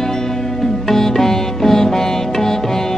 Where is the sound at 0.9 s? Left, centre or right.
Centre.